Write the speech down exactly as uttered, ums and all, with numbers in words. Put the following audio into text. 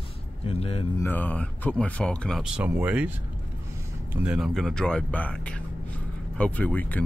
And then uh, put my Falcon up some ways, and then I'm gonna drive back. Hopefully we can.